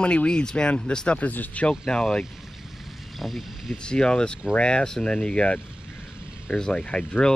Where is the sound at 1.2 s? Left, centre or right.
Left.